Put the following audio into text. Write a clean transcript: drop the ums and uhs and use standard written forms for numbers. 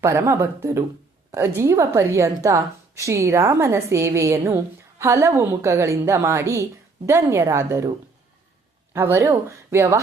ಪರಮಭಕ್ತರು. ಜೀವ ಪರ್ಯಂತ ಶ್ರೀರಾಮನ ಸೇವೆಯನ್ನು ಹಲವು ಮುಖಗಳಿಂದ ಮಾಡಿ ಧನ್ಯರಾದರು. ಅವರು.